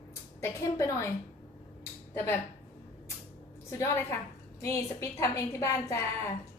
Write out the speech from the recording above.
แต่เข้มไปหน่อย แต่แบบ สุดยอดเลยค่ะ นี่สปิททำเองที่บ้านจ้า